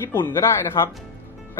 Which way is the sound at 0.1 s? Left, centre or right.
Left.